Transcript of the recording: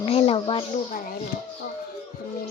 ให้เราวาดรูปอะไรเนาะก็คอมเมนต์